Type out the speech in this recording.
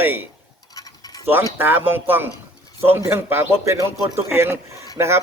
สองตามองกล้องสองเบียงปากว่าเป็นของคนตัวเองนะครับ